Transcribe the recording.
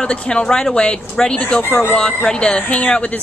Of the kennel right away, ready to go for a walk, ready to hang out with his